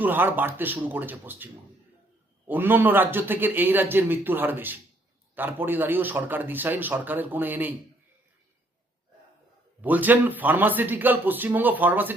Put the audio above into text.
হার বাড়তে শুরু করেছে পশ্চিমবঙ্গে। অন্য অন্য রাজ্য থেকে এই রাজ্যের মৃত্যুর হার বেশি। তারপরে দাঁড়িয়েও সরকার দিশাহীন, সরকারের কোনো এ নেই। বলছেন ফার্মাসিউটিক্যাল, পশ্চিমবঙ্গ।